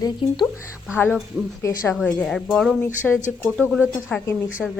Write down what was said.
কিন্তু ভালো পেশা হয়ে যায়। আর বড় মিক্সারের যে কোটোগুলোতে থাকে মিক্সার।